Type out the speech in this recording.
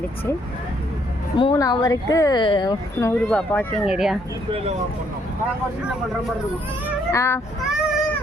ஆயிடுச்சு. 3 ஹவருக்கு 100 ரூபா பார்க்கிங் ஏரியா. ஆ.